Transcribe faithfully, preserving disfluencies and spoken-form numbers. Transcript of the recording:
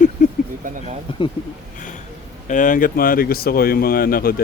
Hindi pa naman. Kaya hangga't maaari gusto ko yung mga anak ko.